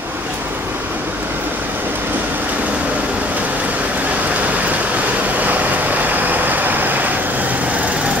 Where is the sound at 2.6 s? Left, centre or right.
Right.